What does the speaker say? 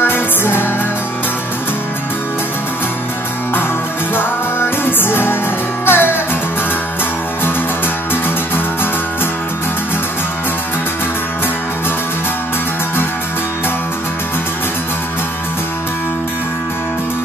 Blinded. I'm blinded.